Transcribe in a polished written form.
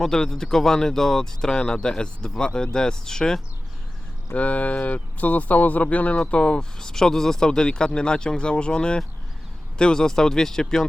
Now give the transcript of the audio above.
Model dedykowany do Citroena DS2, DS3. Co zostało zrobione, no to z przodu został delikatny naciąg założony. Tył został 205.